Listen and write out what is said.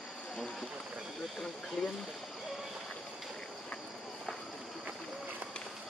ដូចក្លៀន។